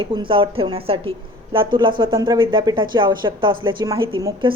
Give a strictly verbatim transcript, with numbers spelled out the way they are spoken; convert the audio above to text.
उंचावर ठेवण्यासाठी लातूरला स्वतंत्र विद्यापीठाची आवश्यकता असल्याची माहिती मुख्य.